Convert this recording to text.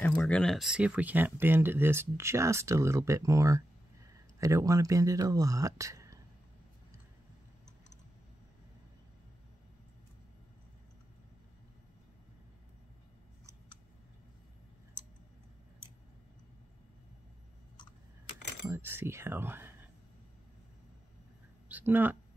And we're going to see if we can't bend this just a little bit more. I don't want to bend it a lot. Let's see how. It's not